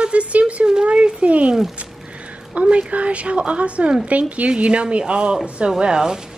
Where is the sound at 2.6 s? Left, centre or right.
Right; by 6.2 s centre.